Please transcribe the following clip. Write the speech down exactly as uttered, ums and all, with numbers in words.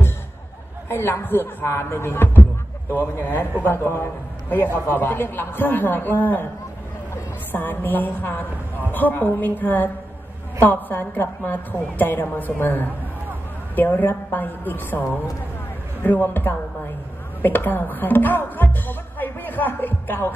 ให้ลำเสือกคานเลยนี่ ตัวมันอย่างนั้น อุบากร ไม่ใช่คำฟาบา จะเรียกลำ ถ้าหากว่า สารนี้ ลำคาญ พ่อปู่มินคา ตอบสารกลับมาถูกใจรามาสุมา เดี๋ยวรับไปอีกสอง รวมเก่าใหม่เป็นเก้าขั้น เก้าขั้นของมันไทยไม่ใช่ค่ะ เก้า